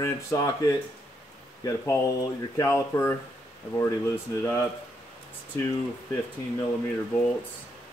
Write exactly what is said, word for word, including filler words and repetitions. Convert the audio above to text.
Inch socket. You gotta pull your caliper. I've already loosened it up. It's two fifteen millimeter bolts.